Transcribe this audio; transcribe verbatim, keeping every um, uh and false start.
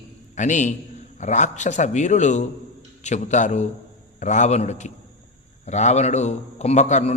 అని రాక్షస వీరులు చెబుతారు రావణుడికి. రావణుడు కుంభకర్ణుడు.